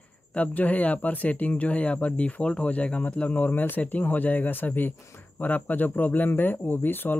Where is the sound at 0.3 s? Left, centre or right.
Left.